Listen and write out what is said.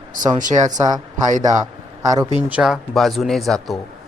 संशयाचा फायदा आरोपींच्या बाजूने जातो.